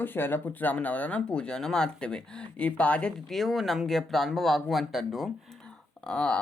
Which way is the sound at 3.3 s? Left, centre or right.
Centre.